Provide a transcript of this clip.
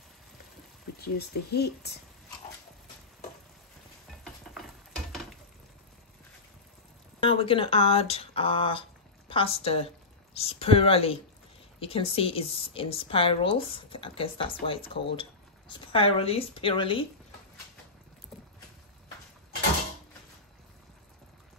Reduce the heat. Now we're going to add our pasta spirally. You can see it's in spirals. I guess that's why it's called spirally.